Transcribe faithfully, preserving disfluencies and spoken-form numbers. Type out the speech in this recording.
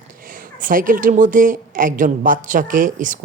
সাইকেলটির মধ্যে একজন বাচ্চাকে স্কুল।